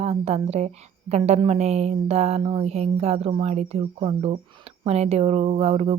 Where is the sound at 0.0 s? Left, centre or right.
Right.